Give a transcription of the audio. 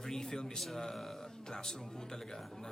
Every film is a classroom po talaga na.